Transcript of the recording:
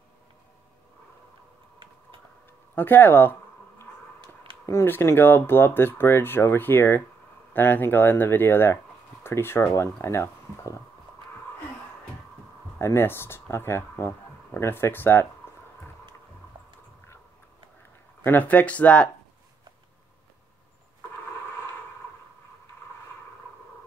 Okay, well, I think I'm just going to go blow up this bridge over here. Then I think I'll end the video there. Pretty short one, I know. Hold on. I missed. Okay, well, we're going to fix that. We're going to fix that.